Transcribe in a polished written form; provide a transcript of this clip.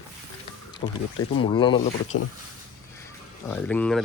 ഓ, ഈ ടൈപ്പ് മുള്ളാണല്ലോ പ്രശ്നം. ഇതിലിങ്ങനെ.